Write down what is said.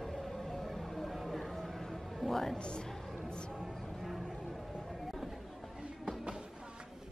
What?